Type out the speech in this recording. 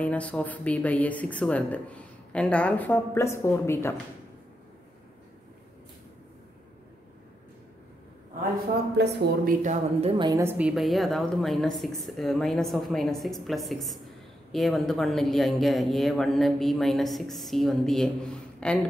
Minus of b by a 6 வருது. And alpha plus 4 beta, alpha plus 4 beta வந்து minus B by ஏ, அதாவது minus 6, minus of minus 6 plus 6. A வந்து 1 இல்லையா இங்கே? ஏ 1, B minus 6, C வந்து ஏ. And.